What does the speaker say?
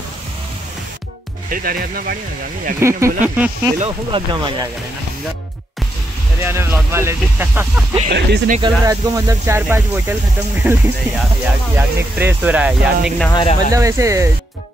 अरे तारी हाथ ना पाड़ी ना जानी याज्ञिक ने बोला बोलो हूँ अग्गा मजा करे ना समझा। अरे आने व्लॉग में ले दिया। इसने कल रात को मतलब 4-5 बोतल खत्म कर ली। नहीं, याज्ञिक फ्रेश हो रहा है, याज्ञिक नहा रहा है। मतलब ऐसे।